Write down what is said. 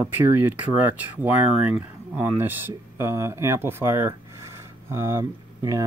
Period correct wiring on this amplifier. And